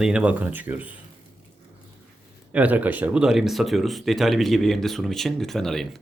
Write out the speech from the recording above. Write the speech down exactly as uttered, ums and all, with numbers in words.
Yine balkona çıkıyoruz. Evet arkadaşlar, bu dairemizi satıyoruz. Detaylı bilgi ve yerinde sunum için lütfen arayın.